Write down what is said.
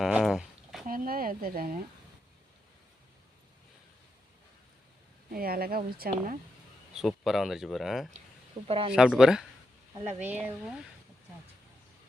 இருந்தால் எடுத்துட்டாங்க. இது அழகாக உரிச்சோம்னா சூப்பராக வந்துருச்சு பாரு. சூப்பராக. சாப்பிட்டு பாரு. நல்லா வேகவும் வச்சாச்சு.